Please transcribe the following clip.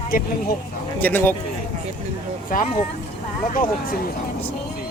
716 716 36 แล้วก็ 64